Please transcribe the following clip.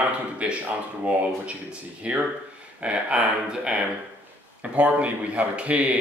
Mounting the dish onto the wall, which you can see here, and importantly we have a KA